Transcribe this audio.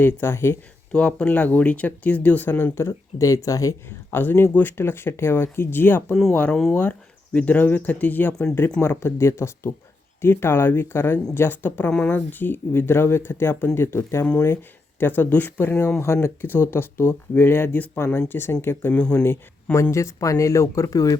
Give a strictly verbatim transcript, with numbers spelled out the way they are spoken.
द्यायचा आहे. तो आपण लागवडीच्या तीस दिवसानंतर द्यायचा आहे. अजून एक गोष्ट लक्षात ठेवा की जी आपण वारंवार विद्राव्य खते जी आपण ड्रीपमार्फत देत असतो ती टाळावी, कारण जास्त प्रमाणात जी विद्राव्य खते आपण देतो त्यामुळे त्याचा दुष्परिणाम हा नक्कीच होत असतो. वेळेआधीच पानांची संख्या कमी होणे, म्हणजेच पाने लवकर पिवळी.